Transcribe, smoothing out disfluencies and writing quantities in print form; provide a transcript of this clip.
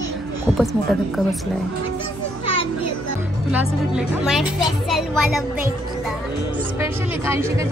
खूपच मोठा धक्का बसला आहे. तुला असं भेटलंय का? मला स्पेशल वाला भेटला. स्पेशल आहे का अंशिका?